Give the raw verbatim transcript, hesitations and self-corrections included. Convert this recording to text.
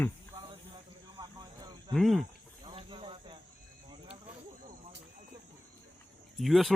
US.